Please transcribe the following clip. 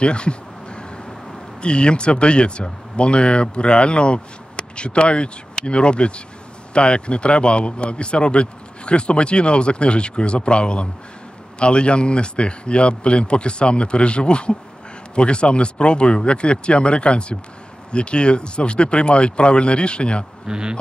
І їм це вдається. Вони реально читають і не роблять так, як не треба, і все роблять хрестоматійно за книжечкою, за правилами. Але я не з тих. Я, блін, поки сам не переживу, поки сам не спробую, як ті американці, які завжди приймають правильне рішення.